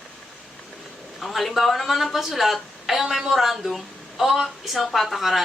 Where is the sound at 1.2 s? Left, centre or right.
Centre.